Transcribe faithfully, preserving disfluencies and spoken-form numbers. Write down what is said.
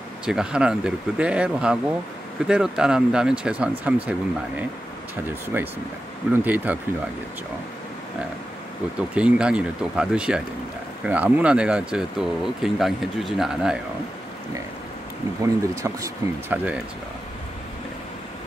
제가 하라는 대로 그대로 하고 그대로 따라한다면 최소한 삼, 세 분 만에 찾을 수가 있습니다. 물론 데이터가 필요하겠죠. 예, 또 개인 강의를 또 받으셔야 됩니다. 그럼 아무나 내가 저 또 개인 강의 해주지는 않아요. 네. 본인들이 찾고 싶으면 찾아야죠. 네.